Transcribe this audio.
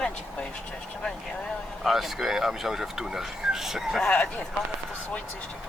Będzie chyba jeszcze będzie. A myślałem, że w tunel. A nie, może w to słońce jeszcze.